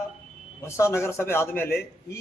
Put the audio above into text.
ಹೊಸ ನಗರಸಭೆ ಆದಮೇಲೆ ಈ.